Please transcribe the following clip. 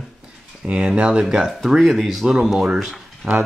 And now they've got three of these little motors.